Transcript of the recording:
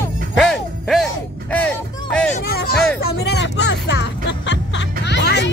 ¡Hey, hey, hey, hey, hey! Mira la esposa. Ay.